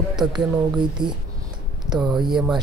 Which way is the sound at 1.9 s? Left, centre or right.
Centre.